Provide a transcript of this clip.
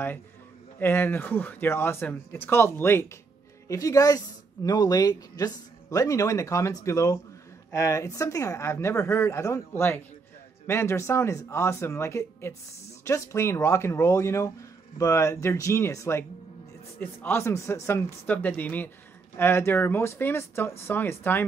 And whew, they're awesome. It's called Lake. If you guys know Lake, just let me know in the comments below. It's something I've never heard. I don't like, man, their sound is awesome. Like it's just plain rock and roll, you know, but they're genius. Like it's awesome, some stuff that they made. Their most famous song is Time.